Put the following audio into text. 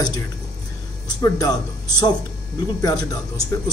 Date को उस पर डाल दो, सॉफ्ट बिल्कुल प्यार से डाल दो उस पर।